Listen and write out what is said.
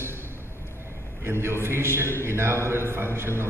In the official inaugural function of